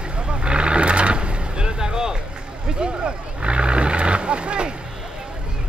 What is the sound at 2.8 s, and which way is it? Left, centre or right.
Vehicle, right.